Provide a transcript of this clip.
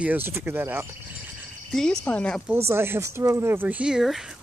Videos to figure that out. These pineapples I have thrown over here.